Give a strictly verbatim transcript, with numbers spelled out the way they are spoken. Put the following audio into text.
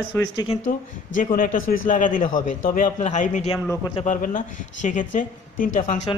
সুইচটি কিন্তু যে কোনো একটা সুইচ লাগা দিলে হবে, তবে আপনার হাই মিডিয়াম লো করতে পারবেন না। সেক্ষেত্রে তিনটা ফাংশন।